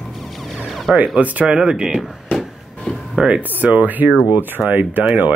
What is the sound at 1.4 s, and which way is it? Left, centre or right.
Speech, centre.